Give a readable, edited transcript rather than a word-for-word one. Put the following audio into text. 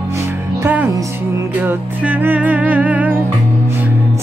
당신 곁을.